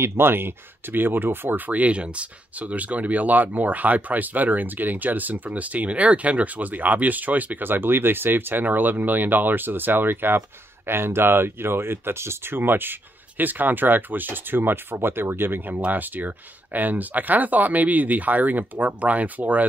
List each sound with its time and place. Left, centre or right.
0.0 s speech: right
1.7 s speech: right
15.7 s speech: right